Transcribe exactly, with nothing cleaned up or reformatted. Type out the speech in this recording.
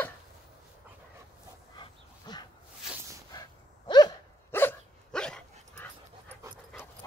(no speech)